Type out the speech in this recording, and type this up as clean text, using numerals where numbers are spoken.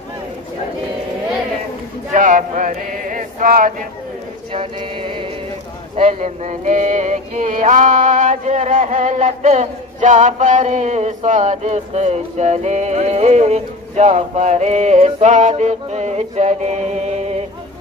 जाफर सादिक चले। इल्म ने की आज रहलत जाफर सादिक चले, जाफर सादिक चले।